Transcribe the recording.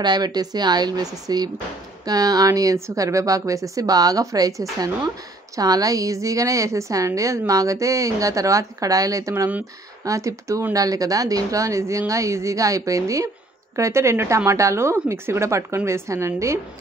కడాయి పెట్టేసి ఆయిల్ వేసేసి ఆనియన్స్ కరివేపాకు వేసేసి బాగా ఫ్రై చేశాను. చాలా ఈజీగానే చేసేసానండి. మాకైతే ఇంకా తర్వాత కడాయిలో అయితే మనం తిప్పుతూ ఉండాలి కదా, దీంట్లో నిజంగా ఈజీగా అయిపోయింది. ఇక్కడైతే 2 టమాటాలు మిక్సీ కూడా పట్టుకొని వేసానండి.